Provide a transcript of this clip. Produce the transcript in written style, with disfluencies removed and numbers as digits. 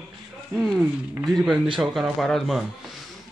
Um vídeo pra não deixar o canal parado, mano.